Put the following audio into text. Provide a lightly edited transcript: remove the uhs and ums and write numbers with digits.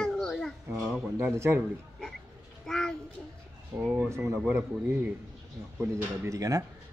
हाँ, कोन दाले चार बड़ी। ओ, सोना बोरा पूरी खोली जरा बीरी ना।